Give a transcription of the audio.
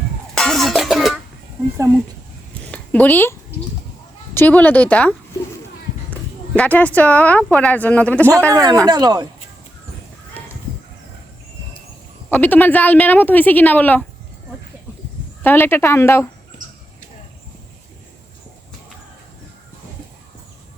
বুড়ি ঠিক বলে দুইটা ঘাটে আসছো পড়ার জন্য, তুমি তো সাঁতার পারো না। অবি তোমার জাল মেরামত হয়েছে কিনা বলো, তাহলে একটা টান দাও।